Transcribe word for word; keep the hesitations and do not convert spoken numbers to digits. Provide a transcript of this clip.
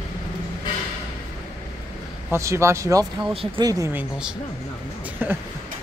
Wat ze, waar ze wel van houden zijn kledingwinkels. Nou, nou, nou.